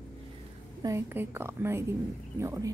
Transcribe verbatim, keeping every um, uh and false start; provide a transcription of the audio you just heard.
Đây, cây cọ này thì mình nhổ đi.